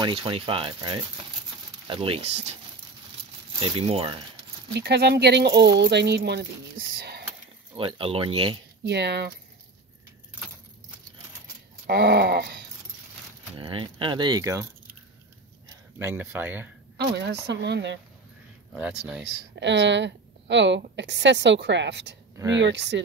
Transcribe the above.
20, 25, right? At least. Maybe more. Because I'm getting old, I need one of these. What, a lorgnette? Yeah. Oh. All right. Ah, there you go. Magnifier. Oh, it has something on there. Oh, that's nice. Oh, Accessocraft, New York City.